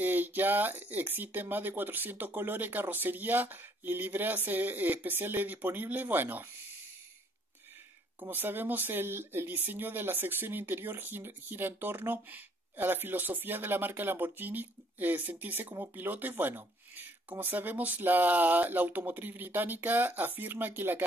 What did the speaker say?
Ya existen más de 400 colores, carrocería y libreas especiales disponibles. Bueno, como sabemos, el diseño de la sección interior gira en torno a la filosofía de la marca Lamborghini, sentirse como piloto. Y bueno, como sabemos, la automotriz británica afirma que la